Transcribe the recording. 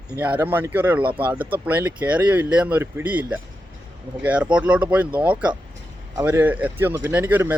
ഇനി അരമണിക്കൂറേ ഉള്ളൂ. അപ്പോൾ അടുത്ത പ്ലെയിനിൽ കയറിയോ ഇല്ലേ എന്നൊരു പിടിയില്ല. നമുക്ക് എയർപോർട്ടിലോട്ട് പോയി നോക്കാം അവർ എത്തിയൊന്ന്. പിന്നെ എനിക്കൊരു